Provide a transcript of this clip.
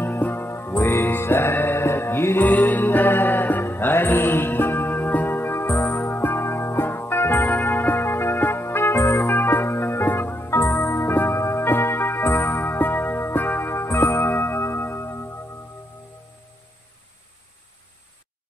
Wish that you knew that I need you.